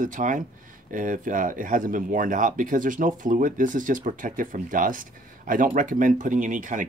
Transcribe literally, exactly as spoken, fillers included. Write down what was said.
The time, if uh, it hasn't been worn out, because there's no fluid, this is just protected from dust. I don't recommend putting any kind of